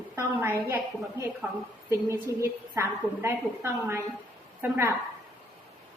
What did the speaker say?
ต้องไหมแยกกลุ่มประเภทของสิ่งมีชีวิต 3 กลุ่มได้ถูกต้องไหมสำหรับ